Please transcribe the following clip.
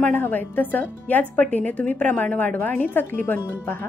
हवंय तसं याच पटीने तुम्ही प्रमाण वाढवा आणि चकली बनवून पहा.